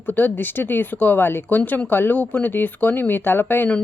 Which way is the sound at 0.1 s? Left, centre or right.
Left.